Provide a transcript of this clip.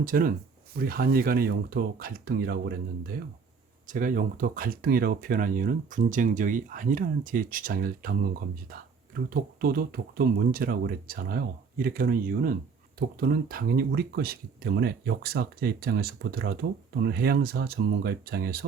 번째는 우리 한일 간의 영토 갈등이라고 그랬는데요. 제가 영토 갈등이라고 표현한 이유는 분쟁 지역이 아니라는 제 주장을 담은 겁니다. 그리고 독도도 독도 문제라고 그랬잖아요. 이렇게 하는 이유는 독도는 당연히 우리 것이기 때문에 역사학자 입장에서 보더라도 또는 해양사 전문가 입장에서.